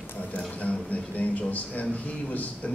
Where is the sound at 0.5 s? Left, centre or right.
Left.